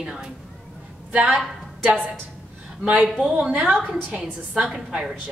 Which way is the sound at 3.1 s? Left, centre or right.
Centre.